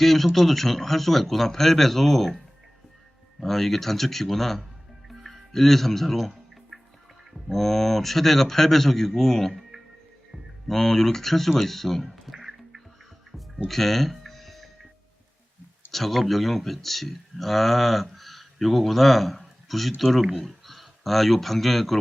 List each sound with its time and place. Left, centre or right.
0.0 s speech: centre
3.4 s speech: centre
7.5 s a man's voice: centre
9.5 s music: centre
10.7 s a man's voice: centre
12.3 s music: centre
13.7 s music: centre
15.9 s speech: centre